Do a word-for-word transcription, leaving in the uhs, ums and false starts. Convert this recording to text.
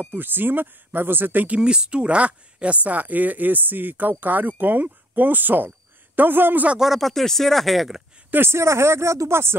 Por cima, mas você tem que misturar essa, esse calcário com, com o solo. Então vamos agora para a terceira regra. Terceira regra é a adubação.